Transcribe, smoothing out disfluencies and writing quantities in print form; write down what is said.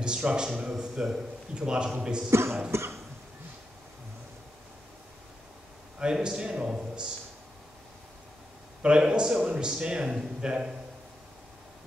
Destruction of the ecological basis of life. I understand all of this. But I also understand that